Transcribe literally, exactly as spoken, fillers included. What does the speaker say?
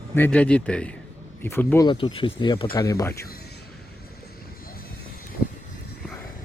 Не для дітей. І футбола тут щось я поки не бачу.